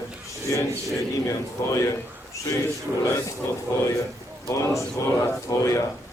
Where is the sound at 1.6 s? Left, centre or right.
Left.